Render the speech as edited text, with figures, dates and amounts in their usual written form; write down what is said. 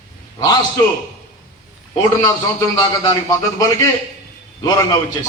Last 1.5 సంవత్సరం దాకా దానికి మద్దతు పలికి దూరంగా వచ్చేసి.